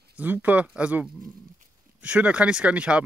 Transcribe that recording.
Super, also schöner kann ich es gar nicht haben.